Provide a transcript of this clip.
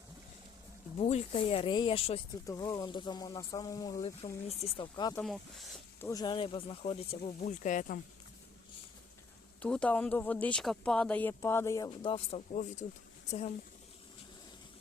Булькає, риє щось тут, того, вон там на самому глибшому місці ставка там теж риба знаходиться, бо булькає там. Тут, а он до водичка падає, падає, вода в ставкові тут. Це.